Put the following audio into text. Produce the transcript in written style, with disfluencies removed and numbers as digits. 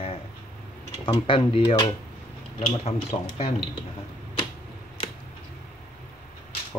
ทำแป้นเดียว แล้วมาทำสองแป้นนะฮะ